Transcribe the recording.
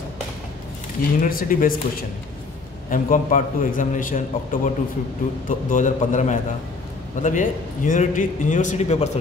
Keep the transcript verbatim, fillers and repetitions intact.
ये university based question है। M Com part two examination October two two दो हज़ार पंद्रह में आया था। मतलब ये university university paper.